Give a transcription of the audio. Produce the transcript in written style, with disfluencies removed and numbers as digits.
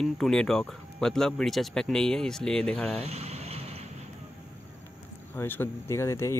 To network, मतलब recharge pack नहीं है इसलिए दिखा रहा है। और इसको दिखा देते हैं।